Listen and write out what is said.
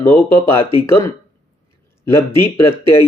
મૌપપાતિકમ લબ્ધિ પ્રત્યય.